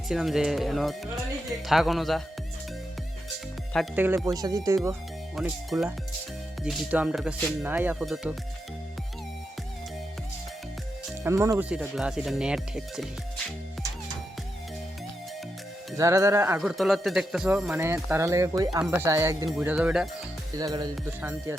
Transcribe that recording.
ছিলাম যে এন থাক, যা থাকতে গেলে পয়সা দিতে হইব অনেকগুলা, যেটি তো আমার কাছে নাই আপাতত। আমি মনে করছি এটা গ্লাস, এটা নেট অ্যাকচুয়ালি। যারা যারা আগরতলাতে দেখতেছো, মানে তারা লেগে কই আমবাসা আয় একদিন ঘুরে যাবে। এটা এই জায়গাটা কিন্তু শান্তি আছে।